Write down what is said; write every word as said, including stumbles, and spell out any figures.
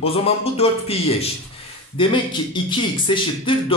O zaman bu dört pi'ye eşit. Demek ki iki x eşittir dört.